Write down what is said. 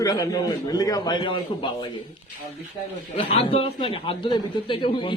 লিগা বাইরে আমার খুব ভালো লাগে। হাত ধরাস না, হাত ধরে ভিতর থেকে।